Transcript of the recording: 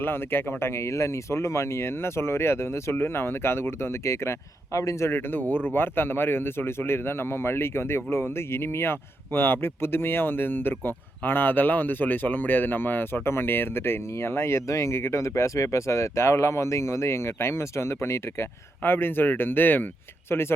வந்து கேட்க மாட்டாங்க. இல்லை நீ சொல்லுமா, நீ என்ன சொல்ல வரியோ அதை வந்து சொல்லு, நான் வந்து காது கொடுத்து வந்து கேட்குறேன் அப்படின்னு சொல்லிட்டு வந்து ஒரு வார்த்தை அந்த மாதிரி வந்து சொல்லியிருந்தா நம்ம மல்லிக்கு வந்து எவ்வளோ வந்து இனிமையாக அப்படியே புதுமையாக வந்து இருந்திருக்கும். ஆனால் அதெல்லாம் வந்து சொல்ல முடியாது. நம்ம சொட்ட மண்டியன் இருந்துட்டு நீ எல்லாம் எதுவும் எங்ககிட்ட வந்து பேசவே பேசாத, தேவையில்லாமல் வந்து இங்கே வந்து எங்கள் டைம் வேஸ்ட்டை வந்து பண்ணிகிட்ருக்க அப்படின்னு சொல்லிட்டு வந்து சொல்லி.